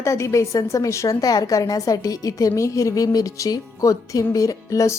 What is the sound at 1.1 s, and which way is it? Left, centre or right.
A woman's voice, left.